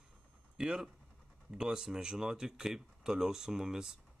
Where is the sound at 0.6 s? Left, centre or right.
Centre.